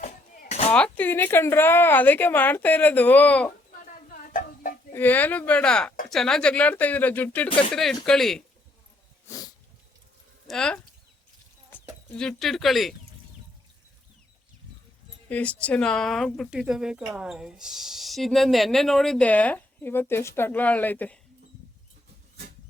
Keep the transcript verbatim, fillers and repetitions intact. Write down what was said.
ಹಾಕ್ತಿದೀನಿ ಕಣ್ರ, ಅದಕ್ಕೆ ಮಾಡ್ತಾ ಇರೋದು. ಏನು ಬೇಡ, ಚೆನ್ನಾಗಿ ಜಗಳಾಡ್ತಾ ಇದೀರ. ಜುಟ್ಟು ಇಟ್ಕೊತೀರ, ಇಟ್ಕೊಳ್ಳಿ. ಆ ಜುಟ್ಟು ಇಟ್ಕೊಳ್ಳಿ. ಎಷ್ಟು ಚೆನ್ನಾಗಿ ಬಿಟ್ಟಿದ್ದಾವೆ ಗಾಯ್ಸ್. ಇದನ್ನ ನೆನ್ನೆ ನೋಡಿದ್ದೆ, ಇವತ್ತು ಎಷ್ಟು ಅಗಲ ಅಳ್ಳೈತೆ.